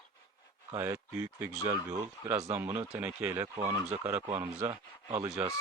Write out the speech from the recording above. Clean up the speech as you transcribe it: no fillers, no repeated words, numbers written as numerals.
Gayet büyük ve güzel bir ul. Birazdan bunu tenekeyle kovanımıza, kara kovanımıza alacağız.